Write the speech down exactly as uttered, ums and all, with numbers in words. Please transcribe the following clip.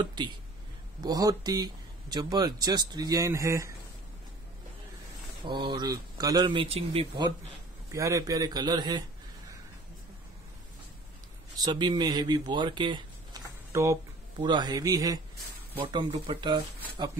बहुत ही बहुत ही जबरदस्त डिजाइन है और कलर मैचिंग भी बहुत प्यारे प्यारे कलर है। सभी में हेवी वर्क है। टॉप पूरा हेवी है, बॉटम दुपट्टा अपने।